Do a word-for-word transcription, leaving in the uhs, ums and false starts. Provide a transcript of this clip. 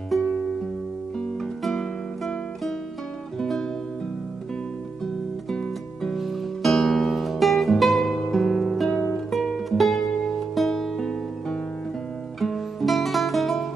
(no speech)